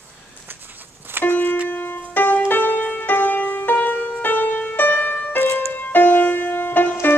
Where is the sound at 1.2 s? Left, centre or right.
Left.